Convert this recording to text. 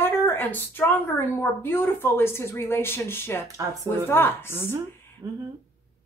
Better and stronger and more beautiful is his relationship with us. Mm-hmm. Mm-hmm.